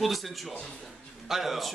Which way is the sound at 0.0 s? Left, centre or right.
Centre.